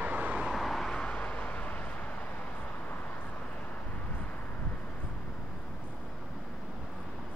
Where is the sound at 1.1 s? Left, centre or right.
Left.